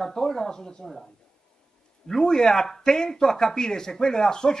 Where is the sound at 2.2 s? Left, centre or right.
Centre.